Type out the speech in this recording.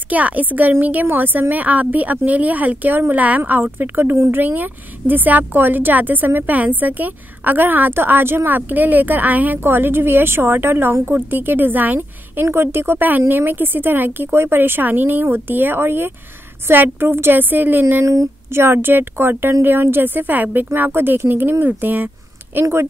क्या इस गर्मी के मौसम में आप भी अपने लिए हल्के और मुलायम आउटफिट को ढूंढ रही हैं जिसे आप कॉलेज जाते समय पहन सकें? अगर हाँ, तो आज हम आपके लिए लेकर आए हैं college wear short और लॉन्ग कुर्ती के डिज़ाइन। इन कुर्ती को पहनने में किसी तरह की कोई परेशानी नहीं होती है और ये स्वेट प्रूफ जैसे linen, georgette, cotton, rayon जैसे फैब्रिक में आपको देखने के लिए मिलते हैं। इन कुर्ती।